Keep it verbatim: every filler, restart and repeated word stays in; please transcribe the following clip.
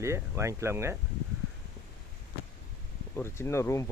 வாங்கிக்கலாமுங்க. ஒரு சின்ன ரூம்.